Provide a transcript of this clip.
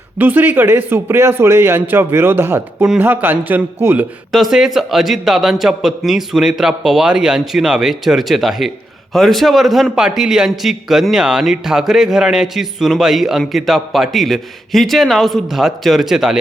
दुसरीकडे सुप्रिया सुळे यांच्या विरोधात पुन्हा कांचन कुल तसेच अजितदादांच्या पत्नी सुनेत्रा पवार यांची नावे चर्चेत आहे. हर्षवर्धन पाटील यांची कन्या आणि ठाकरे घराण्याची सुनबाई अंकिता पाटील हिचे नाव सुद्धा चर्चेत आले.